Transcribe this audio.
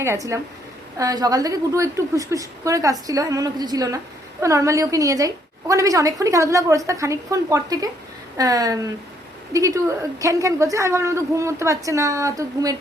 গেছিলাম। সকাল থেকে কুটু একটু খুসখুস করে কাশছিল, এমনও কিছু ছিল না, তো নর্মালি ওকে নিয়ে যাই। ওখানে বেশ অনেকক্ষণই খেলাধুলা করেছে। তা খানিকক্ষণ পর থেকে দেখি একটু খ্যান খ্যান করছে। আমি ভাবলাম তো ঘুম হতে পারছে না, তো ঘুমের।